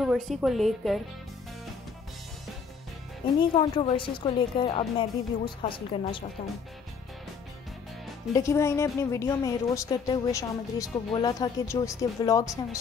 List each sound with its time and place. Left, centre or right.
0.0 s speech: centre
3.3 s a woman's voice: centre
8.4 s a woman's voice: centre